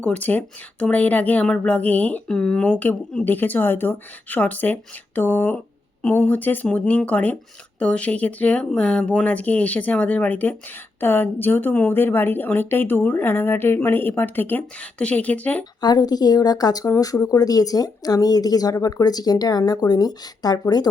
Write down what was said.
করছে। তোমরা এর আগে আমার ব্লগে মৌকে দেখেছো হয়তো শর্টসে। তো মৌ হচ্ছে স্মুথনিং করে। তো সেই ক্ষেত্রে বোন আজকে এসেছে আমাদের বাড়িতে। তা যেহেতু মৌদের বাড়ি অনেকটাই দূর রানাঘাটের মানে এপার থেকে, তো সেই ক্ষেত্রে আর ওদিকে ওরা কাজকর্ম শুরু করে দিয়েছে। আমি এদিকে ঝটাপট করে চিকেনটা রান্না করে নিই, তারপরে।